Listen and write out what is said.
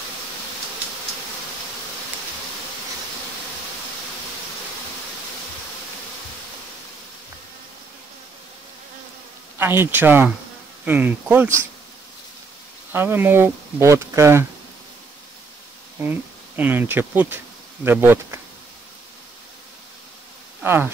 Aici, în colț, avem o botcă, un început de botcă.